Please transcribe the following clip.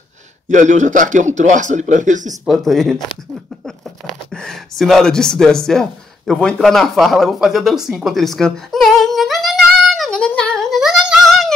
E ali eu já taquei um troço ali pra ver se espanta ele. Se nada disso der certo, eu vou entrar na farra lá e vou fazer a dancinha enquanto eles cantam.